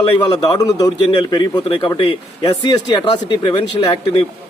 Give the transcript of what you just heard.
ఇవాళ దాడులు, దౌర్జన్యాలు పెరిగిపోతున్నాయి. కాబట్టి SC/ST atrocity prevention act ని